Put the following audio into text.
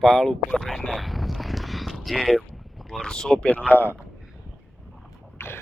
પાળ ઉપર રહીને જે વર્ષો પહેલાં.